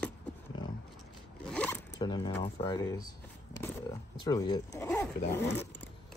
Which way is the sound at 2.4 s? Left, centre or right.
Centre.